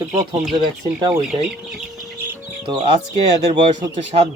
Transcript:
প্রথম যে ভ্যাকসিনটা ওইটাই। তো আজকে এদের বয়স হচ্ছে 7।